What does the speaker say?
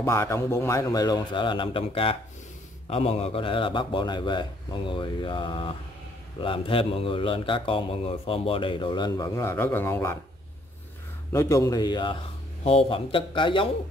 Ba trống bốn máy trong đây luôn sẽ là 500k. Đó, mọi người có thể là bắt bộ này về, mọi người làm thêm, mọi người lên cá con, mọi người form body đồ lên vẫn là rất là ngon lành. Nói chung thì hô phẩm chất cá giống.